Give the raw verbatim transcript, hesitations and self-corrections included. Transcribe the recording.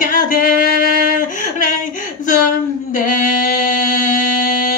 でレイゾンで。